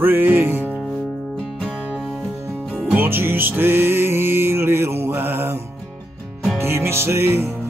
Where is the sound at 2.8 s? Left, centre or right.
Right.